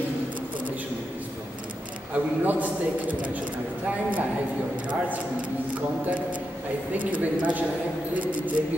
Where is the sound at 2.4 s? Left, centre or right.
Right.